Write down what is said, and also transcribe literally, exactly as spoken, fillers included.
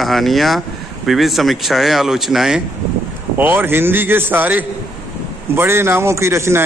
कहानियाँ, विविध समीक्षाएं, आलोचनाएं और हिंदी के सारे बड़े नामों की रचनाएं।